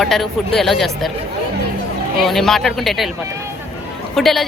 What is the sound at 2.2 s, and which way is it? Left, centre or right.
Speech, centre.